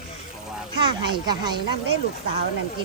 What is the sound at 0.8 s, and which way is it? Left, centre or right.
Speech, centre.